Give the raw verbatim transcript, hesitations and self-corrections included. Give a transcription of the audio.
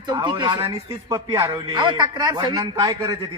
अहो चौथी केस आहे. दादा, नुसतीच पप्पी हरवली. अहो, तक्रार सवि- वर्णन काय करायचे?